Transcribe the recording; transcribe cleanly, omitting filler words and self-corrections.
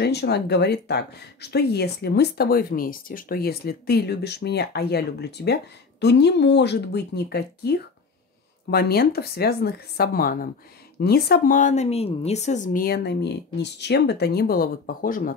Женщина говорит так, что если мы с тобой вместе, что если ты любишь меня, а я люблю тебя, то не может быть никаких моментов, связанных с обманом. Ни с обманами, ни с изменами, ни с чем бы то ни было вот похожим на